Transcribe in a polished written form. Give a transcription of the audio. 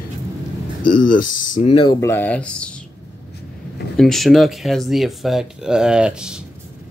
The Snow Blast. And Chinook has the effect that.